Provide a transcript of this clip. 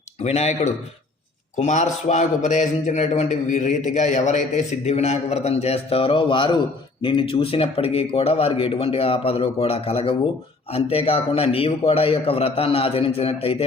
వినాయకుడు కుమారస్వామికి ఉపదేశించినటువంటి రీతిగా ఎవరైతే సిద్ధి వినాయక వ్రతం చేస్తారో వారు నిన్ను చూసినప్పటికీ కూడా వారికి ఎటువంటి ఆపదలు కూడా కలగవు. అంతేకాకుండా నీవు కూడా ఈ యొక్క వ్రతాన్ని ఆచరించినట్టయితే.